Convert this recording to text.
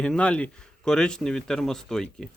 Оригіналі коричневі термостойкі.